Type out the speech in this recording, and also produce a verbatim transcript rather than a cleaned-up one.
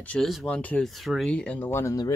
One, two, three, and the one in the